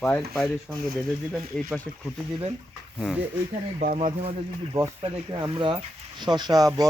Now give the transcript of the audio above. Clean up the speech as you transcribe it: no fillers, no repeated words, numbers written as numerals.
পায়ের সঙ্গে বেঁধে দিবেন, এই পাশে খুঁটি দিবেন। যে এইখানে বা মাঝে মাঝে যদি বস্তা রেখে আমরা শশা।